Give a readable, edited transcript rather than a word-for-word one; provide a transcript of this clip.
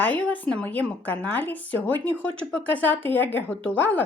Вітаю вас на моєму каналі. Сьогодні хочу показати, як я готувала.